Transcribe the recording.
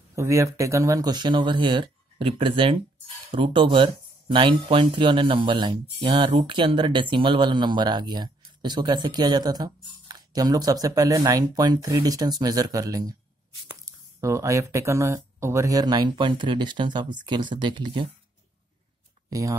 तो we have taken one question over here, represent root over 9.3 on a number line. यहाँ root के अंदर decimal वाला number आ गया है, तो इसको कैसे किया जाता था कि हम लोग सबसे पहले 9.3 डिस्टेंस मेजर कर लेंगे। तो I have taken over here 9.3 distance, आप स्केल से देख लीजिए, यहाँ।